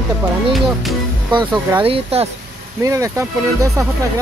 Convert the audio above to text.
Para niños con sus graditas. Miren, le están poniendo esas otras gradas.